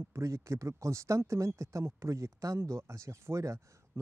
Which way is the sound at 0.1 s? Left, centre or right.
Right.